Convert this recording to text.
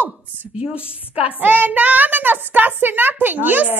You scussing. And no, I'm not scussing nothing. Oh, you